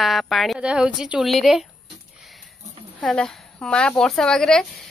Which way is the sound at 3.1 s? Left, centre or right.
Centre.